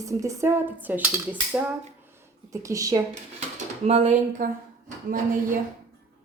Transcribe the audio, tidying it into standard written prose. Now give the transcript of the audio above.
80, ця 60. Такі ще маленька в мене є.